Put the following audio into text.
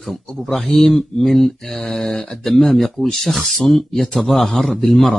أبو إبراهيم من الدمام يقول: شخص يتظاهر بالمرض.